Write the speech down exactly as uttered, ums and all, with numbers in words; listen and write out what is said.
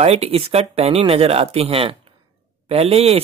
White skirt पहनी नजर आती हैं। पहले ये।